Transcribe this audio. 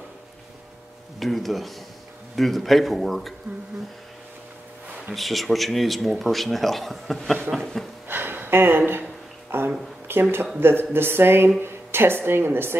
Do the paperwork. It's just what you need is more personnel. And Kim, the same testing and the same.